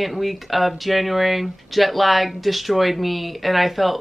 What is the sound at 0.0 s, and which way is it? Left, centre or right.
Speech, centre.